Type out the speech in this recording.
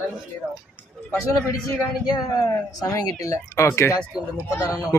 പശുവിനെ പിടിച്ച് കാണിക്കാൻ സമയം കിട്ടില്ല. ഓക്കെ. ജാസ്തി ഉണ്ട്, 36 എണ്ണം.